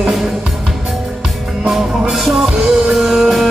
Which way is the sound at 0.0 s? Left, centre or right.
Centre.